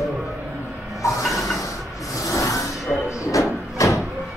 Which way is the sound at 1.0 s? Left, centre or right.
Left.